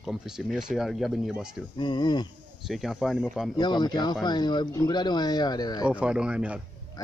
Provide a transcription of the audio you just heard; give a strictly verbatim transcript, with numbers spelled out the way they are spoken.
Come fi see me, you say you're Gabby neighbor still. Mm-hmm. So you can find him up. Yeah, man, I can find him. I'm good at the one yard there right How far down I'm yard?